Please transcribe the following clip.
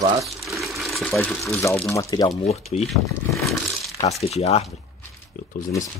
Vaso. Você pode usar algum material morto aí, casca de árvore. Eu tô usando esse